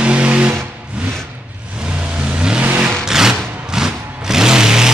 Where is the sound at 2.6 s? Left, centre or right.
Right.